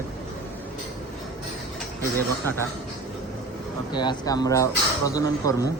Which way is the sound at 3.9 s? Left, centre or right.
Centre.